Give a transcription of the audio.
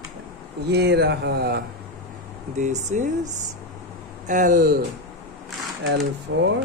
ये रहा। This is L. L for